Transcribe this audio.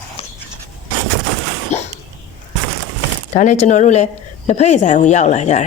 ဒါနဲ့ကျွန်တော်တို့လည်းလက်ဖက်ဆိုင်ကိုရောက်လာကြတယ်။